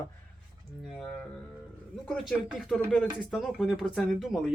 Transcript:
Ну, коротше, ті, хто робили цей станок, вони про це не думали.